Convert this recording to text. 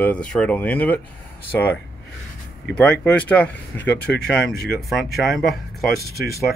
The thread on the end of it. So your brake booster has got two chambers. You've got the front chamber closest to your slack.